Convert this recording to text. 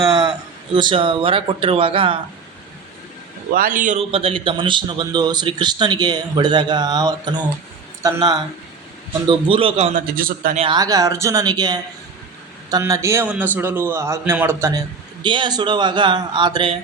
ವರ ಕೊಟ್ಟಿರುವಾಗ ವಾಲಿಯ ರೂಪದಲ್ಲಿದ್ದ ಮನುಷ್ಯನು ಬಂದು ಶ್ರೀಕೃಷ್ಣನಿಗೆ ಹೊಡೆದಾಗ ಆತನು ತನ್ನ ಒಂದು ಭೂಲೋಕವನ್ನು ತ್ಯಜಿಸುತ್ತಾನೆ. ಆಗ ಅರ್ಜುನನಿಗೆ ತನ್ನ ದೇಹವನ್ನು ಸುಡಲು ಆಜ್ಞೆ ಮಾಡುತ್ತಾನೆ. ದೇಹ ಸುಡುವಾಗ ಆದರೆ.